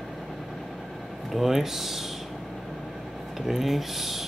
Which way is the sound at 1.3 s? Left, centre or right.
Centre.